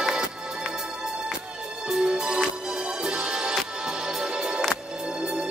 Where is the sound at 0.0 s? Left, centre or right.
Centre.